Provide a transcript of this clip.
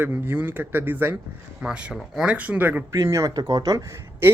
এবং ইউনিক একটা ডিজাইন, মাশাআল্লাহ অনেক সুন্দর একটা প্রিমিয়াম একটা কটন। এই।